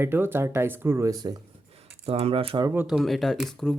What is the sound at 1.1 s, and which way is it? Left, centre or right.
Speech, right.